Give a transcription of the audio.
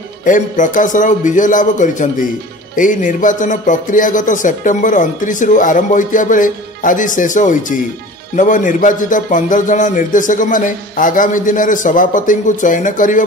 M ପ୍ରକାଶ ରାଓ ବିଜୟ ଲାଭ କରିଛନ୍ତି। ଏହି ନିର୍ବାଚନ ପ୍ରକ୍ରିୟା ଗତ ସେପ୍ଟେମ୍ବର 29ରୁ ଆରମ୍ଭ ହୋଇଥିବା ବେଳେ ଆଜି ଶେଷ ହୋଇଛି। ନବନିର୍ବାଚିତ 15 ଜଣ ନିର୍ଦ୍ଦେଶକମାନେ ଆଗାମୀ ଦିନରେ ସଭାପତିଙ୍କୁ ଚୟନ କରିବେ।